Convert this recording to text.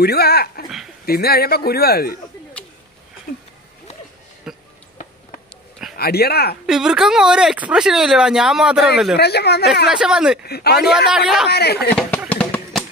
കുരുവാ തിന്നു കഴിയുമ്പോ കുരുവാ അത്. അടിയടാ. ഇവർക്കൊന്നും ഓരോ എക്സ്പ്രഷനും ഇല്ലടാ, ഞാൻ മാത്രമേ ഉള്ളല്ലോ. എക്സ്പ്രഷൻ വന്ന് വന്ന് വന്ന് അടിയടാ.